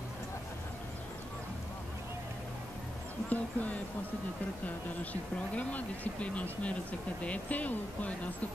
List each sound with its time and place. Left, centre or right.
3.3 s speech: left